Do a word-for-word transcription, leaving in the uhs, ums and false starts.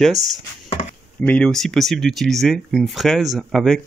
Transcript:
Pièce, mais il est aussi possible d'utiliser une fraise avec.